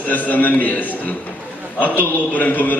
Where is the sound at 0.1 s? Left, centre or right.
Left.